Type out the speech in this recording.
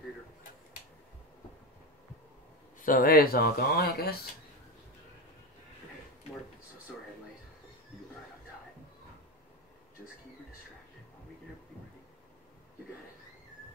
So here's our guy, I guess. Hey, Martin, so sorry I'm late. You were right on time. Just keep her distracted while we get everything ready. You got it.